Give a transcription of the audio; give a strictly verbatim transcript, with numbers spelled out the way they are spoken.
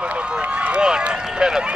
Number one, Kenneth.